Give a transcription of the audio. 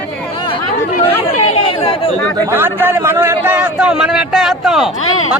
మార్చాలి. మనం ఎట్టా వేస్తాం, మనం ఎట్టా వేస్తాం.